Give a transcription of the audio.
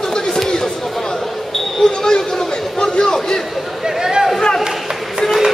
Ataques seguidos, una pavada. Uno más y otro menos. Por Dios, viejo.